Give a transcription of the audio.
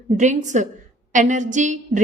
Drinks, energy.